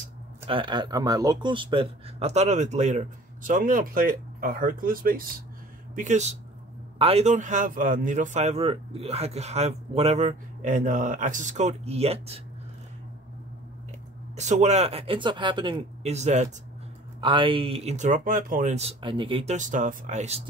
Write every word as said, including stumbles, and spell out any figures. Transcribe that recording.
At, at, at my locals, but I thought of it later. So I'm gonna play a Hercules base because I don't have a Needlefiber, have whatever, and uh, access code yet. So what I, ends up happening is that I interrupt my opponents, I negate their stuff, I steal.